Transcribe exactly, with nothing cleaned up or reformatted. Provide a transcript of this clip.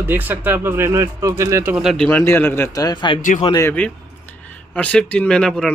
देख सकते हैं आप लोग Reno eight pro के लिए तो मतलब डिमांड ही अलग रहता है। Five G phone है ये भी और सिर्फ तीन महीना पुराना।